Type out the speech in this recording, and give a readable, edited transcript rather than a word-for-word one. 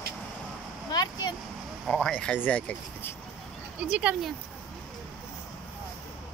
Мартин. Ой, хозяйка кричит. Иди ко мне.